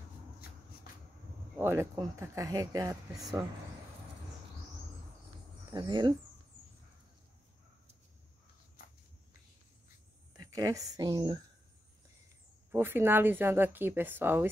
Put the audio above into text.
Olha como tá carregado, pessoal. Tá vendo? Tá crescendo. Vou finalizando aqui, pessoal.